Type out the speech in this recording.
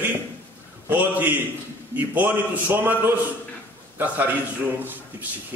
Ότι οι πόνοι του σώματος καθαρίζουν την ψυχή.